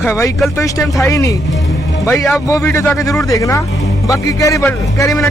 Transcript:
है भाई, कल तो इस टाइम था ही नहीं भाई। आप वो वीडियो जाके जरूर देखना। बाकी कैरी।